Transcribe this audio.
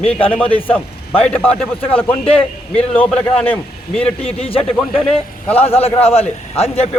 మీకు అనుమతిస్తాం. బయట పాఠ్య పుస్తకాలు కొంటే మీరు లోపలికి రానేం, మీరు టీ షర్ట్ కొంటేనే కళాశాలకు రావాలి అని చెప్పి.